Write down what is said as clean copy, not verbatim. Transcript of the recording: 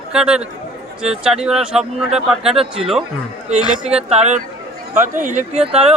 পাটঘাটের যে চারিপাড়া সম্পূর্ণটা পাটঘাটের ছিল, এই ইলেকট্রিকের তারের হয়তো ইলেকট্রিকের তারে।